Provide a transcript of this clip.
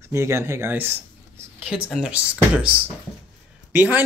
It's me again. Hey guys. Kids and their scooters. Behind